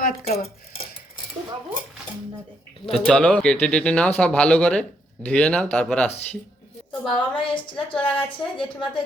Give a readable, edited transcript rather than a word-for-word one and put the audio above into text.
ভাত খাবো। তো চলো কেটে টেটে নাও, সব ভালো করে ধুয়ে নাও, তারপরে আসছি। তো বাবা মা এসেছিল, চলে গেছে। জেঠিমা তো।